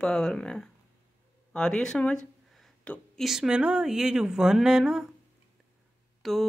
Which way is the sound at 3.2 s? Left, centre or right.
Centre.